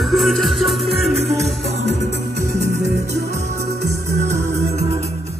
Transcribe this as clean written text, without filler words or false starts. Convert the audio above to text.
Lối trong đêm vô vọng.